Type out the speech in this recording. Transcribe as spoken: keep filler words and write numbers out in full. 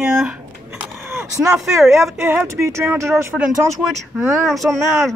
Yeah. It's not fair. It have, it have to be three hundred dollars for the Nintendo Switch. I'm so mad.